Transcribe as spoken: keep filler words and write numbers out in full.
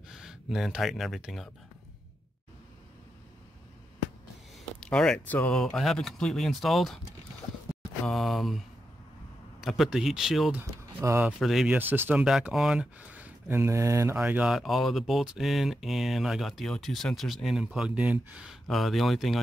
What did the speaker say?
and then tighten everything up. All right, so I have it completely installed. Um, I put the heat shield uh, for the A B S system back on, and then I got all of the bolts in, and I got the O two sensors in and plugged in. Uh, the only thing I